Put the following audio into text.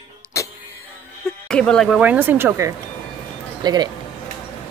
Okay, but like we're wearing the same choker. Look at it.